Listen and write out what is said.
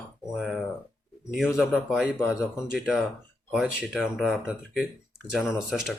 News আমরা পাই বা যখন যেটা হয় সেটা আমরা আপনাদেরকে জানানোর চেষ্টা।